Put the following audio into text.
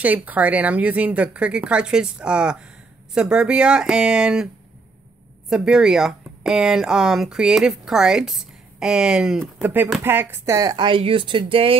Shape card, and I'm using the Cricut cartridge, Suburbia and Siberia, and creative cards, and the paper packs that I use today.